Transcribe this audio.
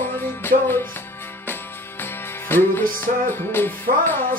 On it goes through the circle far.